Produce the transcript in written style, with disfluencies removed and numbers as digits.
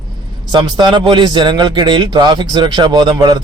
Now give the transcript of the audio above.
സംസ്ഥാന പോലീസ് ജനങ്ങൾക്കിടയിൽ ട്രാഫിക് സുരക്ഷാ ബോധം വളർത്തി.